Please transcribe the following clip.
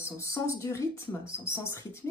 Son sens du rythme, son sens rythmique.